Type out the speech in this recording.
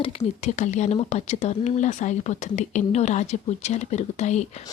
వారికి నిత్య కళ్యాణము పచ్చతోరణంలా సాగిపోతుంది. ఎన్నో రాజ్యపూజ్యాలు పెరుగుతాయి.